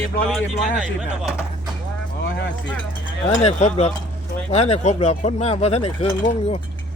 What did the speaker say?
M100 M150 นะ150 บ่ทันได้ครบดอก บ่ทันได้ครบดอกคนมาบ่ทันได้เครื่องวงอยู่